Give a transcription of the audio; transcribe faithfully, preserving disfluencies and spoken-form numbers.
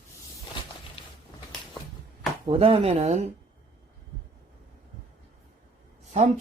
그 다음에는 삼.